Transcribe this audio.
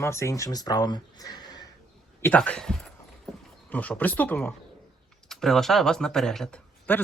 Займався іншими справами. І так, ну що, приступимо. Приглашаю вас на перегляд. Перш